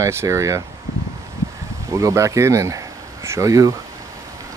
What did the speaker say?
Nice area. We'll go back in and show you.